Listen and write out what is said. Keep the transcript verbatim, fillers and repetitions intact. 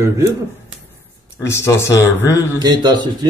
Servido? Está servido. Quem está assistindo?